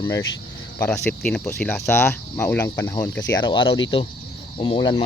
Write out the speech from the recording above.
Farmers para safety na po sila sa maulang panahon kasi araw-araw dito umuulan.